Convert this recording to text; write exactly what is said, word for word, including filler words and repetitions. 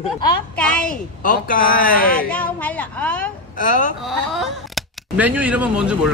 Ớt cay. ớt cay. À, chứ không phải là ớt. ớt. 메뉴 이름은 뭔지 몰라.